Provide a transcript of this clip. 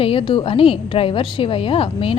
చేయొద్దు అని డ్రైవర్ శివయ్య.